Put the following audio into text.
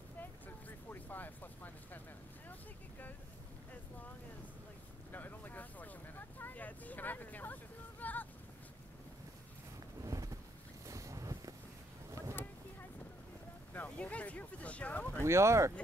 It's at 3:45 plus minus 10 minutes. I don't think it goes as long as like. No, it only goes for like a minute. What time is Can I have the camera? What time is Beehive supposed to erupt? No. Are you guys here for the show? We are.